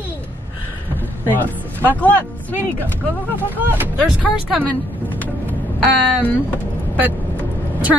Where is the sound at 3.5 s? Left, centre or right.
Right.